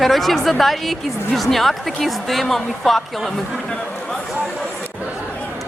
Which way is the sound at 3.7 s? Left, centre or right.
Centre.